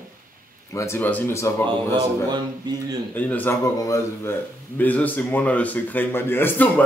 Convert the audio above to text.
Ben, c'est parce qu'ils ne savent pas comment ça se fait. 1 billion. Ils ne savent pas comment ça se fait. Bezos, c'est moi dans le secret, il m'a dit reste au.